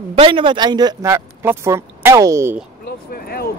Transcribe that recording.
Bijna bij het einde naar platform L. Platform L.